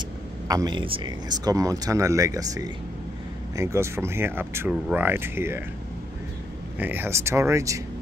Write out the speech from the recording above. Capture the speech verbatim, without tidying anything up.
Amazing. It's called Montana Legacy, and it goes from here up to right here. And it has storage.